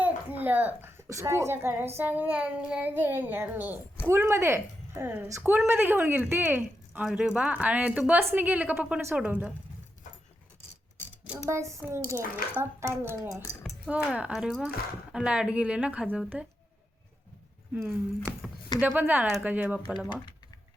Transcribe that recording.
घेतलं माझ्याकडे, सगळ्यांना दिलं मी. स्कूलमध्ये? हम्म. स्कूलमध्ये घेऊन गेली ती? अरे बा, आणि तू बसने गेले का पप्पाने सोडवलं? बसनी गेली, पप्पांनी नाही. होय, अरे वा. लाईट गेले ना, खाजवतंय. उद्या पण जाणार का जय बाप्पाला मग?